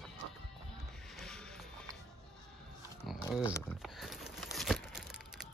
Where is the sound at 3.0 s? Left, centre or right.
Centre.